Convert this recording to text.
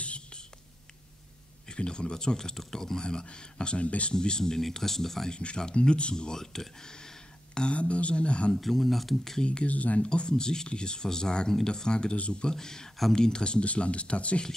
Ich bin davon überzeugt, dass Dr. Oppenheimer nach seinem besten Wissen den Interessen der Vereinigten Staaten nützen wollte. Aber seine Handlungen nach dem Kriege, sein offensichtliches Versagen in der Frage der Super, haben die Interessen des Landes tatsächlich